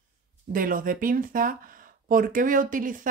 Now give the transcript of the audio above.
de los de pinza. ¿Por qué voy a utilizar?